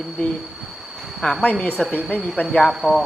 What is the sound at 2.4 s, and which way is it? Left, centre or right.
Speech, left.